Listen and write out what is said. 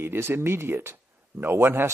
Is immediate. No one has